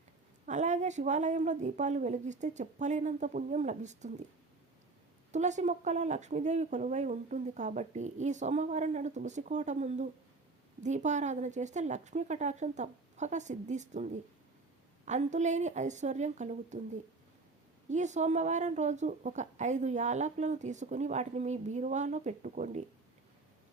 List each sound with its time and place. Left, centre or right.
0.4 s a woman's voice: right
5.3 s a woman's voice: right
17.8 s a woman's voice: right